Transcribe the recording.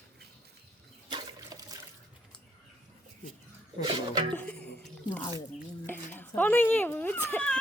ഉണങ്ങിയ പൂച്ച.